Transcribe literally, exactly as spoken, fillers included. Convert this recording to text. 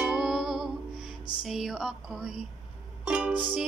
Sa'yo ako'y.